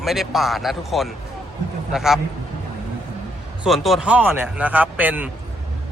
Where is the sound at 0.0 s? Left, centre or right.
Centre.